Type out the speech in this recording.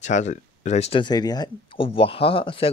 अच्छा resistance area है और वहाँ से।